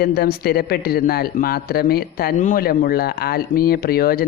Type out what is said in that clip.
സ്ഥിരപ്പെട്ടിരുന്നാൽ മാത്രമേ തന്മൂലമുള്ള ആത്മീയ പ്രയോജനം.